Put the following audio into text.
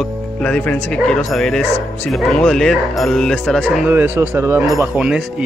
La diferencia que quiero saber es si le pongo delete, al estar haciendo eso, estar dando bajones.